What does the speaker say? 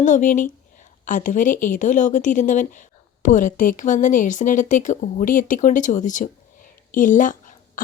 വേണി? അതുവരെ ഏതോ ലോകത്തിരുന്നവൻ പുറത്തേക്ക് വന്ന നേഴ്സിനടുത്തേക്ക് ഓടിയെത്തിക്കൊണ്ട് ചോദിച്ചു. ഇല്ല.